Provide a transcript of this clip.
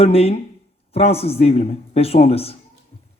Örneğin Fransız devrimi ve sonrası.